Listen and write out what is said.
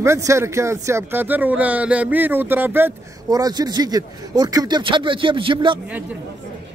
ما نسألك السي عبد القادر ولا لامين وضربات وراجل جيد. والكبده بشحال بعتيها بالجملة؟ 100 درهم.